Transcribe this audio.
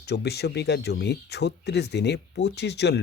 2400 বিঘা জমি 36 দিনে 25 জন।